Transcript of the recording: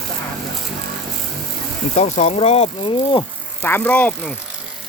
สะอาด มันต้องสองรอบ โอ้ สามรอบนู่น